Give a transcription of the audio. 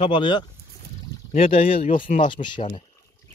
Çabalıya nerede yosunlaşmış yani.